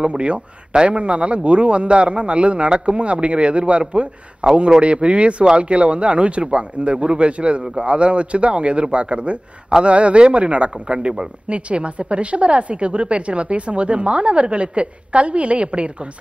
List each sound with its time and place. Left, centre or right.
0.0 s speech: right